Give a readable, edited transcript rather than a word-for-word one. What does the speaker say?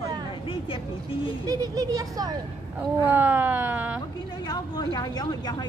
呢隻 BB。呢啲1歲。哇！我見到有個又係。